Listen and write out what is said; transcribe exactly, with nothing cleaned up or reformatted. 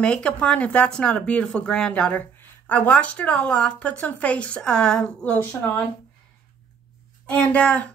Makeup on, if that's not a beautiful granddaughter. I washed it all off, put some face uh, lotion on, and uh,